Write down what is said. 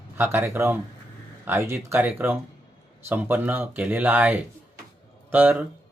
हा कार्यक्रम, आयोजित कार्यक्रम संपन्न केलेला आहे. तर.